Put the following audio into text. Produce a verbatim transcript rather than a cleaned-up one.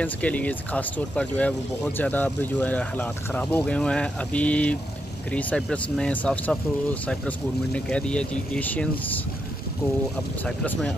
के लिए ख़ास तौर पर जो है वो बहुत ज़्यादा अब जो है हालात ख़राब हो गए हुए हैं। अभी ग्रीस साइप्रस में साफ साफ साइप्रस गवर्नमेंट ने कह दिया जी एशियंस को अब साइप्रस में।